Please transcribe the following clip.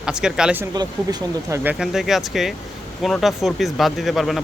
আজকের কালেকশনগুলো খুবই সুন্দর থাকবে। এখান থেকে আজকে কোনোটা 4 পিস বাদ দিতে পারবে না।